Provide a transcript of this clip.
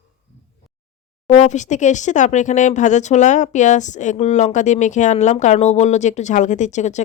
ও office থেকে এসছে, তারপরে এখানে ভাজা ছোলা, পেঁয়াজ এগুলো লঙ্কা দিয়ে মেখে আনলাম, কারণ ও বললো যে একটু ঝাল খেতে ইচ্ছে করছে।